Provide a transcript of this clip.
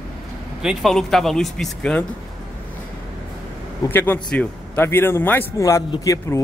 O cliente falou que tava a luz piscando. O que aconteceu? Tá virando mais para um lado do que para o